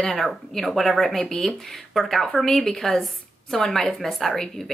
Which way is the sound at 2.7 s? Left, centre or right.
Centre.